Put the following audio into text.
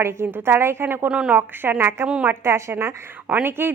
কিন্তু তারা এখানে কোনো নকশা ন্যাকামো মারতে আসে না। অনেকেই।